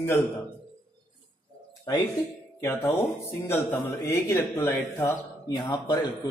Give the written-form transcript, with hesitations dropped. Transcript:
Single था, right. क्या था वो? सिंगल था, मतलब एक ही इलेक्ट्रोलाइट था। यहां पर।